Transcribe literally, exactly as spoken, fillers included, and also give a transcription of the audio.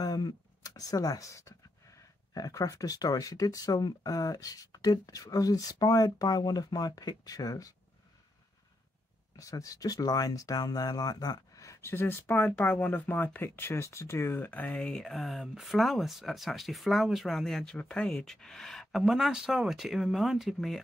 Um, Celeste, at A Crafter's Story. She did some, uh, she did, I was inspired by one of my pictures. So it's just lines down there like that. She's inspired by one of my pictures to do a um, flowers. That's actually flowers around the edge of a page. And when I saw it, it reminded me